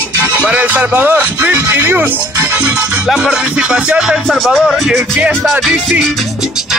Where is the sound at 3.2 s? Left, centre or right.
Centre.